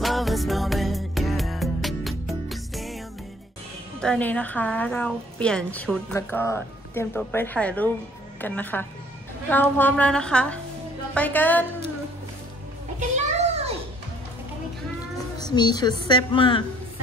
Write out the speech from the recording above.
Love this moment, yeah. Stay a minute. ตอนนี้นะคะเราเปลี่ยนชุดแล้วก็เตรียมตัวไปถ่ายรูปกันนะคะ เราพร้อมแล้วนะคะ ไปกัน ไปกันเลย ไปกันเลยค่ะ มีชุดแซ่บมาก